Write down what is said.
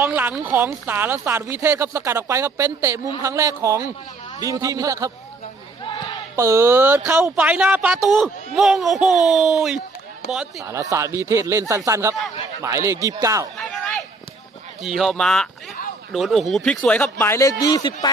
องหลังของสารศาสตร์วิเทศครับสกัดออกไปครับเป็นเตะมุมครั้งแรกของดีมทีมครับ เปิดเข้าไปหน้าประตูมงโอ้โห บอลติดสารศาสตร์วิเทศเล่นสั้นๆครับ หมายเลข29จีเข้ามา โดนโอ้โหพลิกสวยครับหมายเลข28